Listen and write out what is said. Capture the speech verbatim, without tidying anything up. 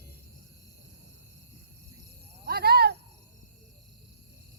Badal.